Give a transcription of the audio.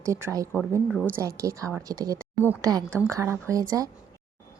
Try করবেন, রোজ একই খাবার খেতে খেতে মুখটা একদম খারাপ হয়ে যায়।